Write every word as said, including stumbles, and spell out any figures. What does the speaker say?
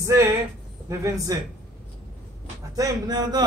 זה לבין זה. אתם בני אדם.